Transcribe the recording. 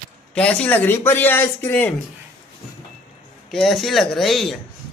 कैसी लग रही पर ये आइसक्रीम, कैसी लग रही है?